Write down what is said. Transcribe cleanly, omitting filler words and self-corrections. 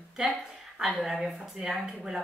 Tutte. Allora, vi ho fatto vedere anche quella.